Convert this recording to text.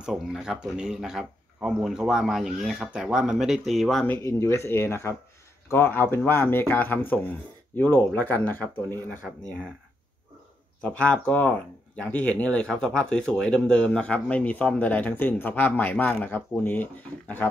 ส่งนะครับ ตัวนี้นะครับ ข้อมูลเขาว่ามาอย่างนี้นะครับ แต่ว่ามันไม่ได้ตีว่า Make in USA นะครับ ก็เอาเป็นว่าอเมริกาทำส่งยุโรปแล้วกันนะครับ ตัวนี้นะครับนี่ฮะ สภาพก็อย่างที่เห็นนี่เลยครับ สภาพสวยๆเดิมๆนะครับ ไม่มีซ่อมใดๆทั้งสิ้น สภาพใหม่มากนะครับคู่นี้นะครับ